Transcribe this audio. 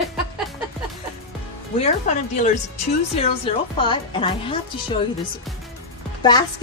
We are in front of dealers 2005, and I have to show you this basket.